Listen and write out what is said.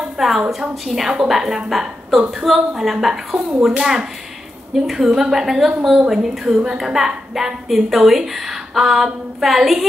Vào trong trí não của bạn, làm bạn tổn thương và làm bạn không muốn làm những thứ mà bạn đang ước mơ và những thứ mà các bạn đang tiến tới. Và Ly.